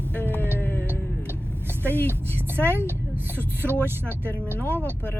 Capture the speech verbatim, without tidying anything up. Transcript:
Е, стоїть цель с- срочно, терміново.